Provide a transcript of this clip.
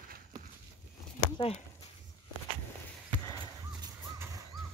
Sai.